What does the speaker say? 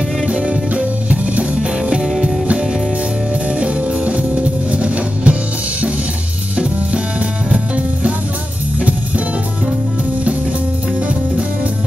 (no speech)